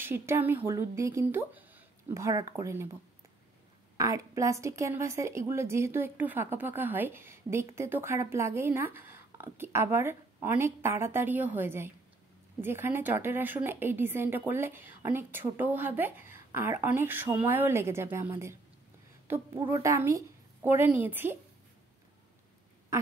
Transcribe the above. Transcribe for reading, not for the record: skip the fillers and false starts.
শিটটা আমি হলুদ দিয়ে কিন্তু ভরাট করে নেব। আর প্লাস্টিক ক্যানভাসের এগুলো যেহেতু একটু ফাঁকা ফাঁকা হয়, দেখতে তো খারাপ লাগেই না, আবার অনেক তাড়াতাড়িও হয়ে যায়। যেখানে চটের আসনে এই ডিজাইনটা করলে অনেক ছোটও হবে আর অনেক সময়ও লেগে যাবে আমাদের। তো পুরোটা আমি করে নিয়েছি।